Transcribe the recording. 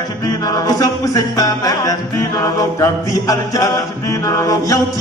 Ku sopp Sëñ Babacar tabbi aljana yow.